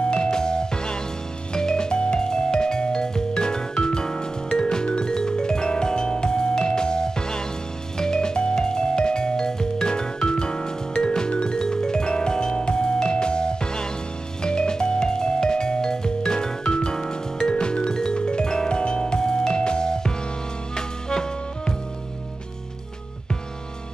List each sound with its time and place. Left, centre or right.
0.1 s music: centre